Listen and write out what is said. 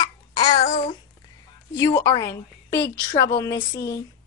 Uh-oh. You are in big trouble, Missy.